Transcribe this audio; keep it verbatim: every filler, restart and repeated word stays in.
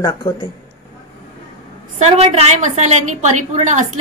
दाखवते. सर्व ड्राय मसाल्यांनी परिपूर्ण असले.